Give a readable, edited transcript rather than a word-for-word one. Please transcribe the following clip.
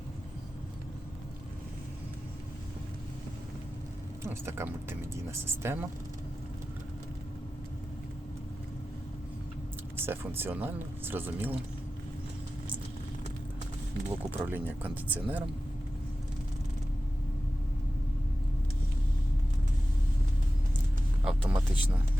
Ось така мультимедійна система. Все функціонально, зрозуміло. Блок управління кондиціонером. Автоматична.